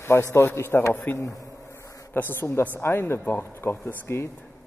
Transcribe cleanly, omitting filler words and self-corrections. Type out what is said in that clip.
Weist deutlich darauf hin, dass es um das eine Wort Gottes geht.